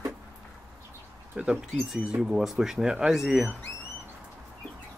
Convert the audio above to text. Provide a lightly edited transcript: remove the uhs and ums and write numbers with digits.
Это птицы из Юго-Восточной Азии.